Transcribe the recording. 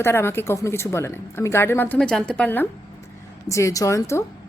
তারা আমাকে কখনো কিছু বলে নাই। আমি গার্ডের মাধ্যমে জানতে পারলাম যে জয়ন্ত